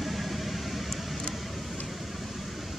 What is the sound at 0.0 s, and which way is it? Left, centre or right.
Vehicle, centre.